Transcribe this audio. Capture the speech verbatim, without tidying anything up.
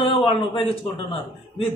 వాళ్ళని ఉపయోగించుకుంటున్నారు. మీ.